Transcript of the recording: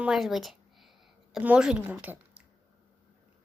Можуть бути.